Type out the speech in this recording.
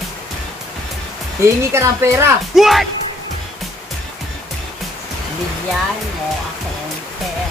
Hingi ka ng pera. What? Bigyan mo akong pera.